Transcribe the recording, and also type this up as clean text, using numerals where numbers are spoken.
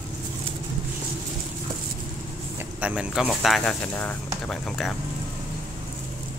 Tại mình có một tay thôi, thành ra các bạn thông cảm.